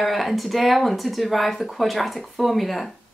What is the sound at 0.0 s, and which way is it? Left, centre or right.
Speech, centre.